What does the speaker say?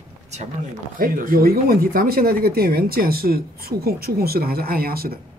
前面那个黑的有一个问题，咱们现在这个电源键是触控式的还是按压式的？